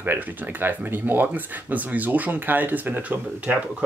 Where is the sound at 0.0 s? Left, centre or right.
Right.